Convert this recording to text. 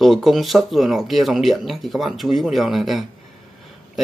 Rồi công suất rồi nọ kia, dòng điện nhé. Thì các bạn chú ý một điều này đây.